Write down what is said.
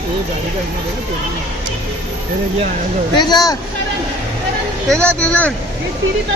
Teja Teja Teja.